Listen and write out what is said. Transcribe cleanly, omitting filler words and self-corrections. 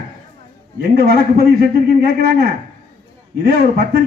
எங்க வழக்கு பதிவு செஞ்சிருக்கீங்கன்னு கேட்கிறாங்க. இதே ஒரு பத்திரிகை.